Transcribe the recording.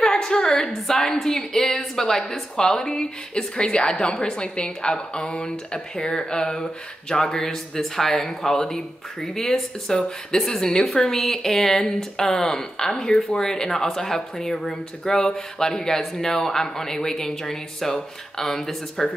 Manufacturer design team is, but like this quality is crazy. I don't personally think I've owned a pair of joggers this high in quality previous, so this is new for me, and I'm here for it. And I also have plenty of room to grow. A lot of you guys know I'm on a weight gain journey, so this is perfect.